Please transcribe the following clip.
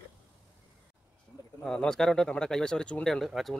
നമസ്കാരമുണ്ട്. നമ്മുടെ കൈവശം ഒരു ചൂണ്ടയുണ്ട്. ആ ചൂണ്ട.